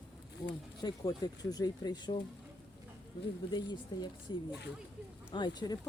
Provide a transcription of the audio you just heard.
Вон, ще й котик чужий прийшов. Він буде їсти, як ці відуть. А, і черепа.